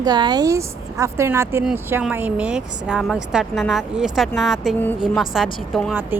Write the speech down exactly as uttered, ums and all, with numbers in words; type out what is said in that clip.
Guys, after natin siyang ma-mix, uh, mag-start na, na i-start na nating i-massage itong ating